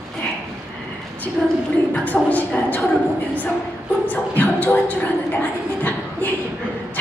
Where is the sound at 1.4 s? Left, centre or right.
Centre.